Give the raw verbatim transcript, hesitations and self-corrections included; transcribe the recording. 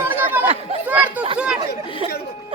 सोड तू, सोड.